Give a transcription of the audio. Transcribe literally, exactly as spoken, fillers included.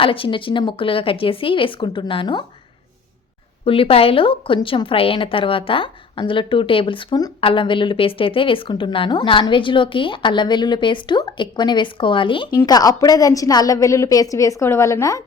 అలా చిన్న చిన్న ముక్కలుగా కట్ చేసి వేసుకుంటున్నాను. ఉల్లిపాయలు కొంచెం ఫ్రై అయిన తర్వాత అందులో two table spoon అల్లం వెల్లుల్లి పేస్ట్ అయితే వేసుకుంటున్నాను. నాన్ వెజ్లోకి అల్లం వెల్లుల్లి పేస్ట్ ఎక్కువనే వేసుకోవాలి. ఇంకా అప్పుడే దంచిన అల్లం వెల్లుల్లి పేస్ట్ వేసుకోవడం వలన.